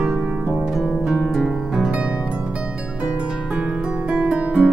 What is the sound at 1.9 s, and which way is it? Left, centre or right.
Harp, right.